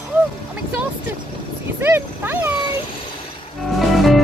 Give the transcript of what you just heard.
Oh, I'm exhausted. See you soon. Bye.